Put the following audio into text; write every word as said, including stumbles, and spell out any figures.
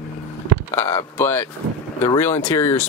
Uh, but the real interior is